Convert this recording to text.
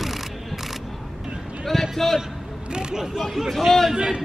Go left, turn. Turn.